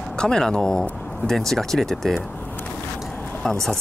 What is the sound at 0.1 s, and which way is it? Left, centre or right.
Speech, centre.